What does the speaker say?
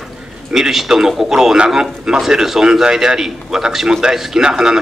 見る人の心を和ませる存在であり、私も大好きな花の。